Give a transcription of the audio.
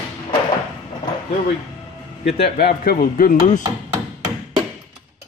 There we get that valve cover good and loose.